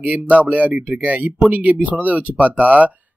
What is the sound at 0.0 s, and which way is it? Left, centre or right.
Speech, right.